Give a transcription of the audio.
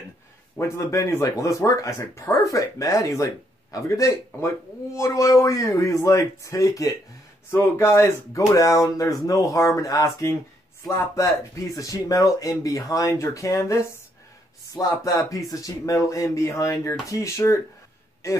Went to the bin, he's like, will this work? I said, perfect, man. He's like, have a good day. I'm like, what do I owe you? He's like, take it. So guys, go down. There's no harm in asking. Slap that piece of sheet metal in behind your canvas. Slap that piece of sheet metal in behind your t-shirt. If